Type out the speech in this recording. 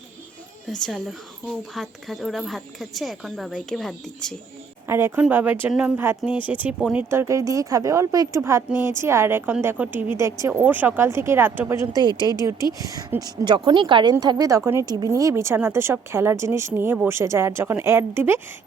তো চলো, ও ভাত ওরা ভাত খাচ্ছে, এখন বাবাইকে ভাত দিচ্ছি। আর এখন বাবার জন্য আমি ভাত নিয়ে এসেছি, পনির তরকারি দিয়ে খাবে, অল্প একটু ভাত নিয়েছি। আর এখন দেখো টিভি দেখছে, ও সকাল থেকে রাত্র পর্যন্ত এটাই ডিউটি, যখনই কারেন্ট থাকবে তখনই টিভি নিয়ে বিছানাতে সব খেলার জিনিস নিয়ে বসে যায়, আর যখন অ্যাড দিবে।